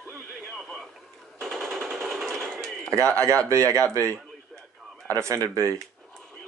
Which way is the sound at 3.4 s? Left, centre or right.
Right.